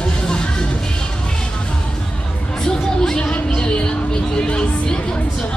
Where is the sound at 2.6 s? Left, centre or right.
Left.